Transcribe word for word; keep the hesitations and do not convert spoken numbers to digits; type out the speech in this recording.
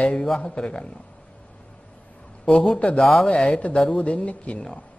ඇය විවාහ කරගන්නවා. ඔහුට දාව ඇයට දරුවෝ දෙන්නෙක් ඉන්නවා.